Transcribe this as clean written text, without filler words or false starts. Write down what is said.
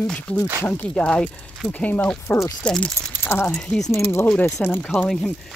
Huge blue chunky guy who came out first, and he's named Lotus, and I'm calling him